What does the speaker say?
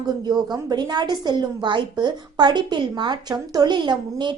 யோகம், வெளிநாடு செல்லும் வாய்ப்பு, படிப்பில் மாற்றம், தொழில முன்னேற்றம்.